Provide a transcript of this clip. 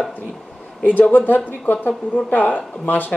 এই জগদ্ধাত্রী কথা পুরোটা মা।